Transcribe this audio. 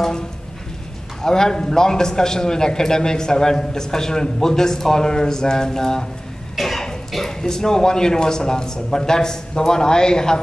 I've had long discussions with academics, I've had discussions with Buddhist scholars, and there's no one universal answer, but that's the one I have.